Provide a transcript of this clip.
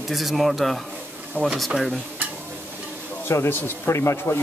This is more than I was expecting. So this is pretty much what you